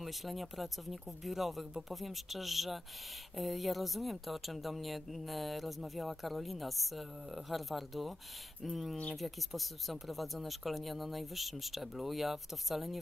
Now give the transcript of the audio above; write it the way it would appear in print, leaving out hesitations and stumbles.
Myślenia pracowników biurowych, bo powiem szczerze, że ja rozumiem to, o czym do mnie rozmawiała Karolina z Harvardu, w jaki sposób są prowadzone szkolenia na najwyższym szczeblu. Ja w to wcale nie